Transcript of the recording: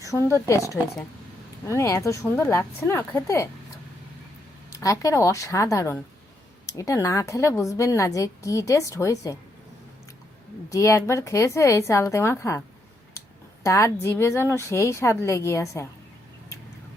সুন্দর টেস্ট হয়েছে, মানে এত সুন্দর লাগছে না খেতে, একেবারে অসাধারণ। এটা না খেলে বুঝবেন না যে কী টেস্ট হয়েছে। যে একবার খেয়েছে এই চালতে মাখা, তার জিভে যেন সেই স্বাদ লেগে আছে।